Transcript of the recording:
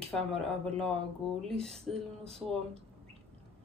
Bekvämare överlag och livsstilen och så.